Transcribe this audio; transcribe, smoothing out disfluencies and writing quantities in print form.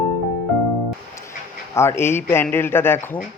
আর এই প্যান্ডেলটা দেখো।